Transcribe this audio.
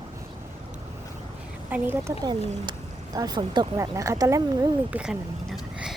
อันนี้ก็จะเป็นตอนฝนตกหนักนะคะ ตอนแรกมันไม่มีเป็นขนาดนี้นะคะ